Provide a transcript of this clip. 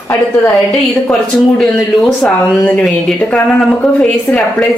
അടുത്തതായിട്ട് ഇത് കുറച്ചും കൂടി ഒന്ന് ലൂസ് ആവുന്നതിന് വേണ്ടിയിട്ട്, കാരണം നമുക്ക് ഫേസിൽ അപ്ലൈ